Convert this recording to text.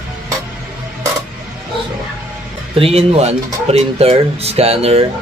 So, 3-in-1 printer, scanner,